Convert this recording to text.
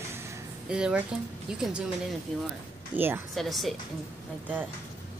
Is it working? You can zoom it in if you want. Yeah. Instead of sitting like that.